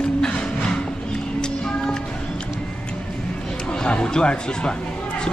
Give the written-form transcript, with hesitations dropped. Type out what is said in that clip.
啊，我就爱吃蒜。